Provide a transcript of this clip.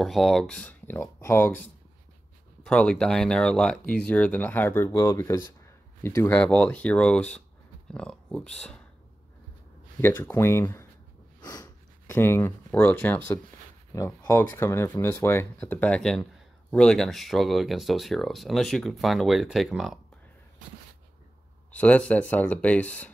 Hogs. You know, hogs probably dying there a lot easier than a hybrid will, because you do have all the heroes. You know, whoops. You got your queen, king, royal champ. So, you know, hogs coming in from this way at the back end, really going to struggle against those heroes unless you could find a way to take them out. So that's that side of the base.